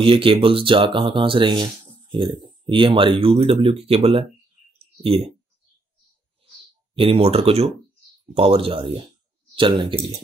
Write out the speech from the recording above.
ये केबल्स जा कहाँ कहाँ से रही हैं, ये देखिए, ये हमारी UVW की केबल है, ये यानी मोटर को जो पावर जा रही है चलने के लिए।